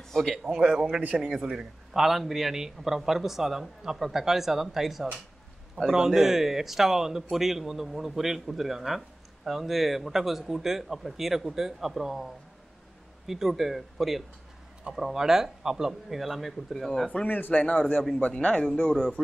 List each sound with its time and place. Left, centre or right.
0.6 s a man's voice: centre
13.3 s a man's voice: centre
17.3 s a man's voice: left
17.6 s a man's voice: left; by 19.2 s centre